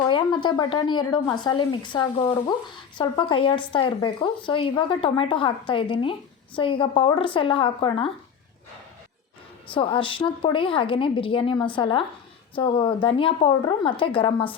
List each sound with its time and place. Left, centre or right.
0.1 s speech: centre
9.7 s a woman's voice: centre